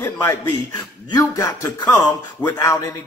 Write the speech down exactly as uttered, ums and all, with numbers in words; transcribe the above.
It might be, you got to come without any